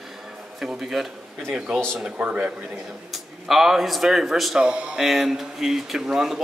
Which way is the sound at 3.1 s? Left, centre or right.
Centre.